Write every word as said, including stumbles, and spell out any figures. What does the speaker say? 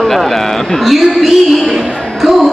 Wala lang. U B, go.